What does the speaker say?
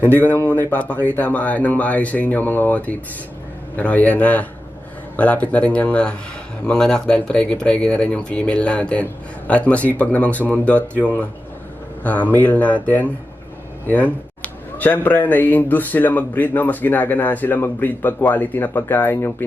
Hindi ko na muna ipapakita ng maayos sa inyo, mga otits. Pero ayan na. Malapit na rin yung mga anak dahil pregi-pregi na rin yung female natin. At masipag namang sumundot yung male natin. Yan. Siyempre, nai-induce sila mag-breed, no? Mas ginaganahan sila mag-breed pag quality na pagkain yung